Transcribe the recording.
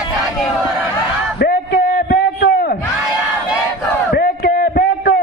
ಬೇಕೇ ಬೇಕು, ಬೇಕೇ ಬೇಕು.